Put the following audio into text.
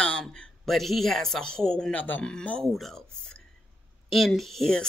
But he has a whole nother motive in his